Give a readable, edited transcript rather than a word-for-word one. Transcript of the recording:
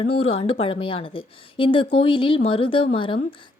200 ஆண்டு பழமையானது. இந்த கோயிலில் மருத மரம்.